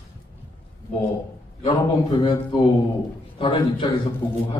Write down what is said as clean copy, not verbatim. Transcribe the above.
뭐 여러 번 보면 또 다른 입장에서 보고.